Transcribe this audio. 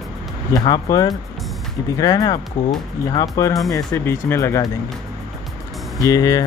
यहाँ पर ये दिख रहा है ना आपको, यहाँ पर हम ऐसे बीच में लगा देंगे। ये है।